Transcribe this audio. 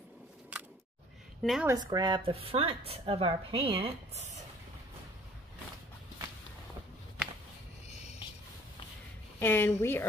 Now let's grab the front of our pants. And we are